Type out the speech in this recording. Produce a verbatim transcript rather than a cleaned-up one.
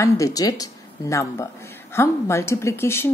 Digit number. हम multiplication.